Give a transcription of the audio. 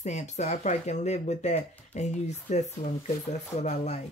Stamp, so I probably can live with that and use this one because that's what I like.